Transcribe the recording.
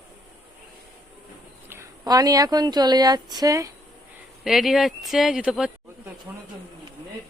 অনি এখন চলে যাচ্ছে, রেডি হচ্ছে, জুতো পরতে।